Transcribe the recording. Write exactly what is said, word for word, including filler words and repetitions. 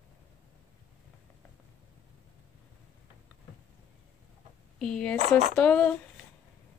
Y eso es todo.